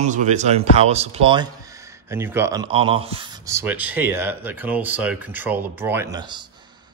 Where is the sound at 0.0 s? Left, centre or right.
Right.